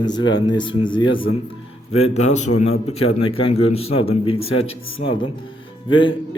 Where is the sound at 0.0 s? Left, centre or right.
Centre.